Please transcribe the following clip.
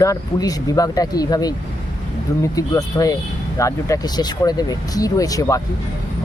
Police বিভাগটা কি এইভাবেই দুর্নীতিগ্রস্ত হয়ে রাজ্যটাকে শেষ করে দেবে? কি রয়েছে বাকি?